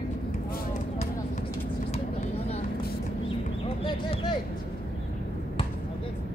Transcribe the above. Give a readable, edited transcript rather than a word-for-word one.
Okay, play, play.